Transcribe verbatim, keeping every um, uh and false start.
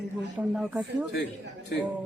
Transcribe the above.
Gautam দার কাছেও। ঠিক ঠিক। ও।